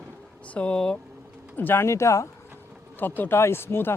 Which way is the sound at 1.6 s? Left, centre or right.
Left.